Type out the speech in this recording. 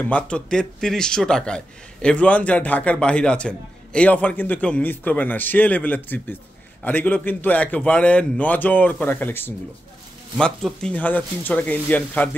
মাত্র 3300 টাকায়। এভরিওয়ান যারা ঢাকার বাহিরে আছেন, এই অফার কিন্তু কেউ মিস করবেন না, সে লেভেলের থ্রি পিস। আর এগুলো কিন্তু একেবারে নজর করা কালেকশনগুলো, মাত্র 3300 টাকা ইন্ডিয়ান খাদি।